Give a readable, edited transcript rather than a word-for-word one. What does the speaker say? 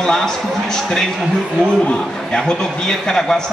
Lasco 23 no Rio do Ouro. É a rodovia Caraguá.